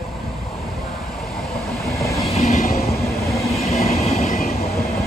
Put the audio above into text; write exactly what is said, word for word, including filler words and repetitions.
(no speech)